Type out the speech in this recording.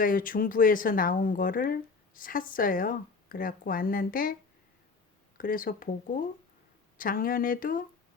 중부에서 나온 거를 샀어요. 그래갖고 왔는데 그래서 보고 작년에도.